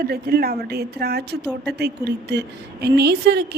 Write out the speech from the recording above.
இடத்தில் அவருடைய திராட்சை தோட்டத்தை குறித்து, என் நேசருக்கு.